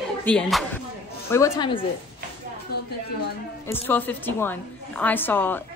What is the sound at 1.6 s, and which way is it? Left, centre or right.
Speech, centre.